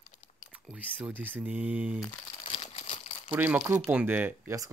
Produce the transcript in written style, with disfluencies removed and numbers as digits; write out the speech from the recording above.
美味しそうですね。これ今クーポンで安く。